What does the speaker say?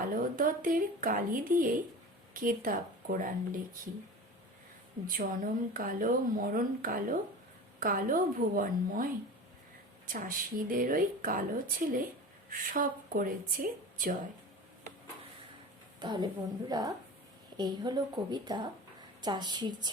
কালো দতের কালি দিয়েই কেতাব কোরআন লেখি। জনম কালো মরণ কালো, কালো ভুবনময়, চাষিদের ওই কালো ছেলে সব করেছে জয়। তাহলে বন্ধুরা, এই হলো কবিতা চাষির।